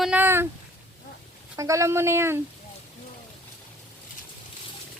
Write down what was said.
Mo na. Tanggalan mo na yan.